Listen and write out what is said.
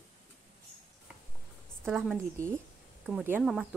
Setelah mendidih, kemudian Mama